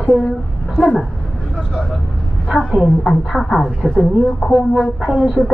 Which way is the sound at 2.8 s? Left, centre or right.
Centre.